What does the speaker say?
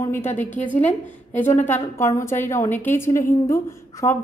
দেখিয়েছিলেন। এই জন্য তার কর্মচারীরা অনেকেই ছিল হিন্দু। সব।